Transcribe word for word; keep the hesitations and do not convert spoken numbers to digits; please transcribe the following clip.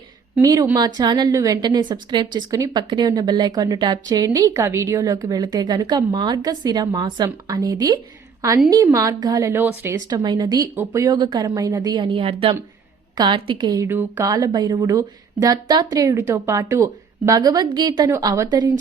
మీరు మా ఛానల్ను వెంటనే సబ్స్క్రైబ్ చేసుకుని పక్కనే ఉన్న బెల్ ఐకాన్ను ట్యాప్ చేయండి. ఇక వీడియోలోకి వెళితే గనుక మార్గశిర మాసం అనేది అన్ని మార్గాలలో శ్రేష్టమైనది, ఉపయోగకరమైనది అని అర్థం. కార్తికేయుడు, కాలభైరవుడు, దత్తాత్రేయుడితో పాటు భగవద్గీతను అవతరించి.